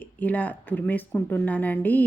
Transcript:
ఇలా తురిమేసుకుంటున్నానండి.